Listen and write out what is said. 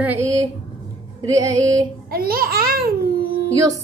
إيه؟ رئة إيه؟ رئة. يسرى.